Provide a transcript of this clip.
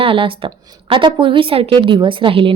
आला असता. आता पूर्वीसारखे दिवस राहिले.